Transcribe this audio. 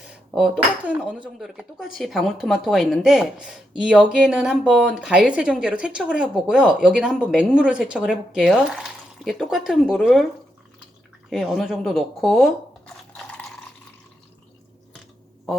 똑같은 어느 정도 이렇게 똑같이 방울토마토가 있는데 이 여기에는 한번 과일 세정제로 세척을 해보고요. 여기는 한번 맹물을 세척을 해볼게요. 이게 똑같은 물을 어느 정도 넣고.